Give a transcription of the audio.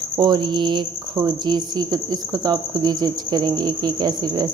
और ये खोजी इसको तो आप खुद ही जज करेंगे कि कैसी ड्रेस।